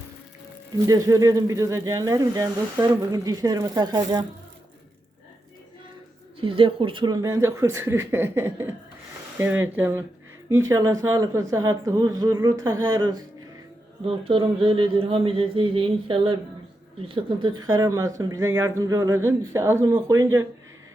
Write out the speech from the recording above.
Dün de söyledim bir de canlarım, can dostlarım, bugün dişlerimi takacağım. Siz de kurtulun, ben de kurtulayım. Evet canım. İnşallah sağlıklı, sıhhatli, huzurlu takarız. Doktorumuz öyledir. Hamide teyze inşallah bir sıkıntı çıkaramazsın. Bize yardımcı olacaksın. İşte ağzıma koyunca.